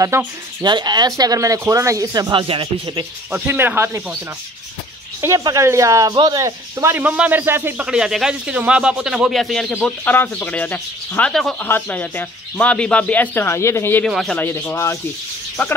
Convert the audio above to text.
हूँ यार, ऐसे अगर मैंने खोला ना इसमें भाग जाना है पीछे पे और फिर मेरा हाथ नहीं पहुंचना। ये पकड़ लिया, बहुत है। तुम्हारी मम्मा मेरे से ऐसे ही पकड़े जाते हैं गाइस, इसके जो माँ बाप होते हैं ना वो भी ऐसे यानी कि बहुत आराम से पकड़े जाते हैं, हाथ रखो हाथ में आ जाते हैं, माँ भी बाप भी इस तरह। ये देखें, ये भी माशाल्लाह, ये देखो हाँ जी पकड़ा।